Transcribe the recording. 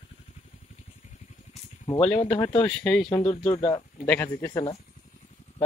মোবাইলের মধ্যে হয়তো সেই সৌন্দর্যটা দেখা যেতেছে না।